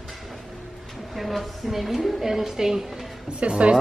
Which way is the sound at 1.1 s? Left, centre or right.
Centre.